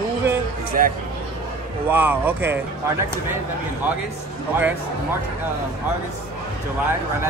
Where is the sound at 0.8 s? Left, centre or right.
Right.